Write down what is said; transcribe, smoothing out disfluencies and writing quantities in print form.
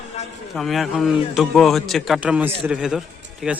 তো আমি এখন ঢুকবো হচ্ছে কাটরা মসজিদের ভেতর, ঠিক আছে।